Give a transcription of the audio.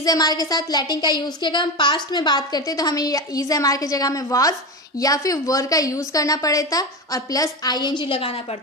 Am are के साथ लेटिंग का यूज़ किया। अगर हम पास्ट में बात करते हैं तो हमें is M R की जगह हमें वाज या फिर वर का यूज़ करना पड़ता और प्लस ING लगाना पड़ता।